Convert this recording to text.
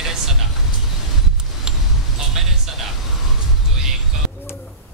ได้สดับ พอไม่ได้สดับ ตัวเองก็